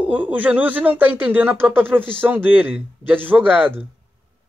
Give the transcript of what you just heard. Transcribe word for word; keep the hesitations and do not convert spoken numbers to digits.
O, o Januzzi não está entendendo a própria profissão dele, de advogado.